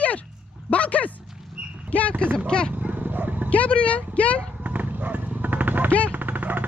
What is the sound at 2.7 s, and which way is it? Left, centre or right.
Dog, right.